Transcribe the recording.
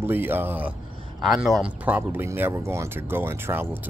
I know I'm probably never going to go and travel to